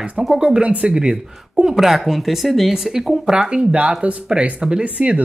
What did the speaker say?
Então qual que é o grande segredo? Comprar com antecedência e comprar em datas pré-estabelecidas.